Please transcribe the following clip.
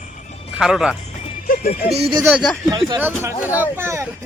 খারোটা। ঈদে যা যা।